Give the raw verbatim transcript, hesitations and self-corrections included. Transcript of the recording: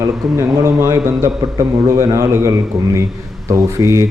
ഞങ്ങൾക്കും ഞങ്ങളുമായി ബന്ധപ്പെട്ട മുഴുവൻ ആളുകൾക്കും നീ തൗഫീഖ്.